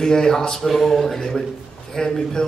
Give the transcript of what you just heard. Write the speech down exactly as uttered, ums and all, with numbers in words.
V A hospital, and they would hand me pills.